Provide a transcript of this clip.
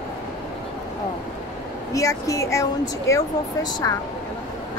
Ó. E aqui é onde eu vou fechar.